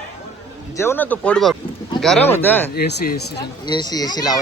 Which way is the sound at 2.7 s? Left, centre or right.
Left.